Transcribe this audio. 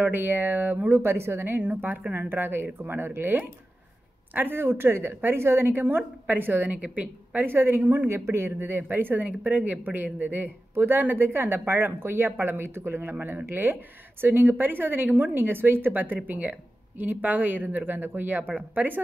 உங்களுடைய முழு பரிசோதனை இன்னும் பார்க்க நன்றாக இருக்கும் மாணவர்களே. அடுத்தது உற்றறிதல். பரிசோதனைக்கு முன், பரிசோதனைக்கு பின். பரிசோதனைக்கு முன் எப்படி இருந்தது, பரிசோதனைக்கு பிறகு எப்படி இருந்தது. உதாரணத்துக்கு அந்த பழம், கொய்யா பழம் வைத்துக் கொள்ளுங்களேன் மாணவர்களே. ஸோ நீங்கள் பரிசோதனைக்கு முன் நீங்கள் சுவைத்து பார்த்துருப்பீங்க, இனிப்பாக இருந்திருக்கும் அந்த கொய்யா பழம்.